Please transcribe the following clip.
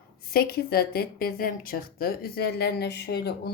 8 adet bezem çıktı. Üzerlerine şöyle un.